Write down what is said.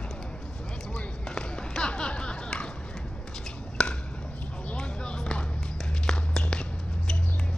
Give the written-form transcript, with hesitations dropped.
That's the way it's gonna be. A 1 doesn't work.